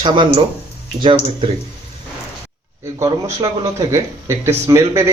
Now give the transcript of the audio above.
সামান্য জায়পত্রী। এই গরম মশলাগুলো থেকে একটি স্মেল বেরিয়ে।